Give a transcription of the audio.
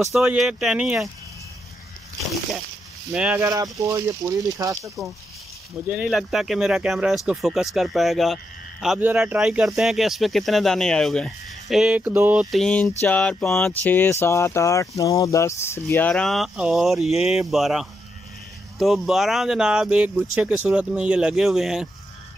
दोस्तों ये एक टहनी है, ठीक है। मैं अगर आपको ये पूरी दिखा सकूं, मुझे नहीं लगता कि मेरा कैमरा इसको फोकस कर पाएगा। आप ज़रा ट्राई करते हैं कि इस पर कितने दाने आए हुए हैं। 1 2 3 4 5 6 7 8 9 10 11 और ये 12। तो 12 जनाब एक गुच्छे की सूरत में ये लगे हुए हैं।